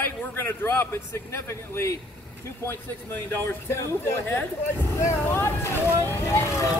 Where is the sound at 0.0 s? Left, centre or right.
Left.